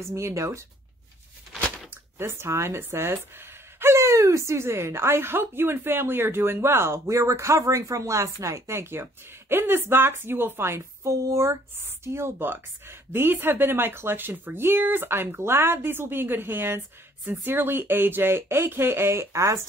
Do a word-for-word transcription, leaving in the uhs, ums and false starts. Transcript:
Me a note. This time it says, "Hello, Susan. I hope you and family are doing well. We are recovering from last night. Thank you. In this box, you will find four steel books. These have been in my collection for years. I'm glad these will be in good hands. Sincerely, A J, A K A.